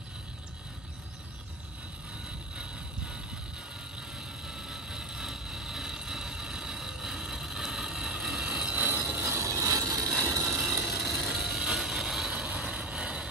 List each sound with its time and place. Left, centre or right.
2.2 s vehicle: centre
4.2 s vehicle: centre
8.5 s mechanisms: right
9.2 s a sound: right
10.2 s vehicle: right
10.5 s vehicle: centre